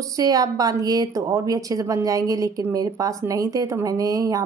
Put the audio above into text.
उससे आप बांधिए तो और भी अच्छे से बन जाएंगे, लेकिन मेरे पास नहीं थे तो मैंने यहाँ।